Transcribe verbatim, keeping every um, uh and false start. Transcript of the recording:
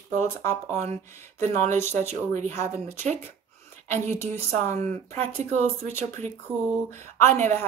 Builds up on the knowledge that you already have in matric, and you do some practicals, which are pretty cool. I never had.